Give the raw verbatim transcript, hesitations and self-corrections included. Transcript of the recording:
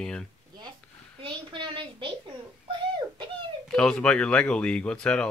In. Yes. And then you put on his base and woohoo! Banana. Tell us about your Lego League. What's that all